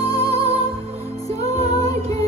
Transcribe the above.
So I can.